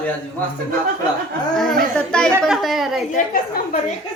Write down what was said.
आणि तर ताई पण तयार आहे. एकच नंबर, एकच.